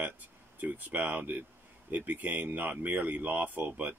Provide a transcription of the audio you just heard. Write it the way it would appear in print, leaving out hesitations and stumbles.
To expound it, it became not merely lawful, but